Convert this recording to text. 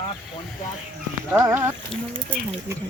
হ্যাঁ। আমার মতো হাইব্রিড।